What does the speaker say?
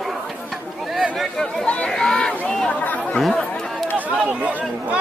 Hm?